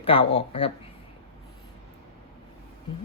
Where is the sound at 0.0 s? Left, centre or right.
Centre.